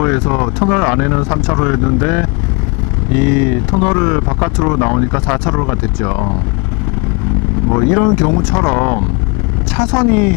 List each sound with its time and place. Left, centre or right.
0.0 s speech: left
7.7 s speech: left